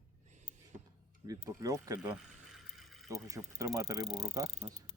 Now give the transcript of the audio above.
Щоб від покльовки до того, щоб тримати рибу в руках, у нас.